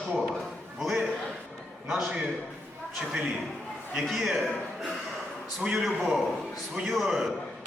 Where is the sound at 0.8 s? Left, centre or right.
Centre.